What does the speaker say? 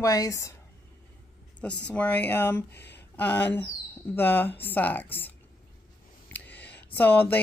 Anyways, this is where I am on the socks. So they